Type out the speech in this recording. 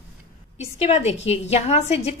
इसके बाद देखिए यहाँ से जितने